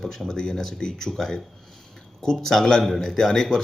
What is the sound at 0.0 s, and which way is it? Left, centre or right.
Speech, centre.